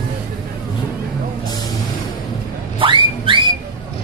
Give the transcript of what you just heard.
(no speech)